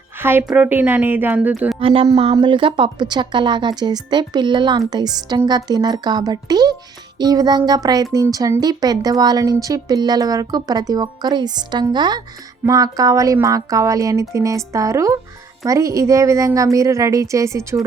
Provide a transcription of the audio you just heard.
High protein అనేది అందుతుంది. మనం మామూలుగా పప్పు చెక్కలాగా చేస్తే పిల్లలు అంత ఇష్టంగా తినరు కాబట్టి ఈ విధంగా ప్రయత్నించండి. పెద్దవాళ్ళ నుంచి పిల్లల వరకు ప్రతి ఒక్కరు ఇష్టంగా మాకు కావాలి మాకు కావాలి అని తినేస్తారు. మరి ఇదే విధంగా మీరు రెడీ చేసి చూడండి.